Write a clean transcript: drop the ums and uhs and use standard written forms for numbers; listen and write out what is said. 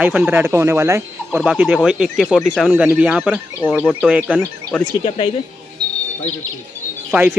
500 का होने वाला है। और बाकी देखो भाई AK-47 gun भी यहाँ पर, और वो टॉय गन, और इसकी क्या प्राइस है? 550।